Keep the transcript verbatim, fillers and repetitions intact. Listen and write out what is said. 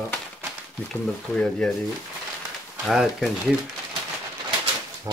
نكمل الطوية ديالي. عاد كنجيب.